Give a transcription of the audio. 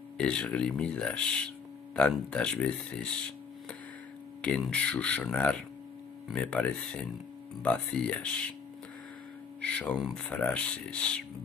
Esgrimidas tantas veces que en su sonar me parecen vacías. Son frases.